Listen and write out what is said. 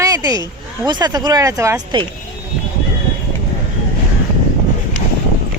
नाही, ते ऊसाचं गुराळाचं वाजतंय.